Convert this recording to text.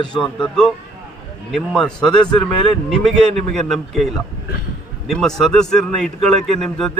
ಸೇರಿಸುವಂಥದ್ದು ನಿಮ್ಮ ಸದಸ್ಯರ ಮೇಲೆ ನಿಮಗೆ ನಂಬಿಕೆ ಇಲ್ಲ. ನಿಮ್ಮ ಸದಸ್ಯರನ್ನ ಇಟ್ಕೊಳ್ಳೋಕ್ಕೆ ನಿಮ್ಮ ಜೊತೆ.